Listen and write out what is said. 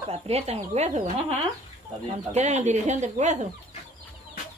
Aprietan el hueso, ¿va? Ajá. Cuando quedan en dirección del hueso.